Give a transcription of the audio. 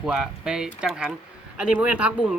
ขัวไปจังหัน อันนี้บ่แม่นผักบุ้ง